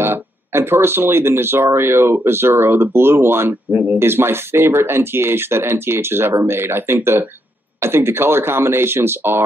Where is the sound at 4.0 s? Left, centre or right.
Right.